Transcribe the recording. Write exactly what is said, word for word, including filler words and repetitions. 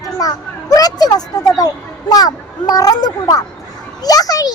കുറച്ച് വസ്തുതകൾ നാം മറന്നുകൂടാ. ലഹരി.